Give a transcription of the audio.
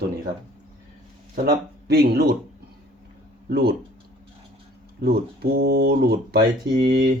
ตัวนี้ครับ สำหรับวิ่งรูด รูดปูรูดไปที่